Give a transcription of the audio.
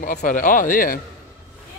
I've heard it. Oh, yeah.